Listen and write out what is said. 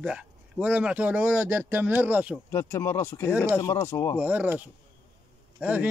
ولا معطوه ولا دار الثمن راسو. دار الثمن راسو، كاين دار الثمن راسو. واه راسو.